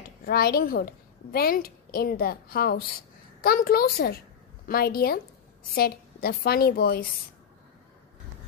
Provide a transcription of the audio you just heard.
Riding Hood went in the house. "Come closer, my dear," said the funny voice.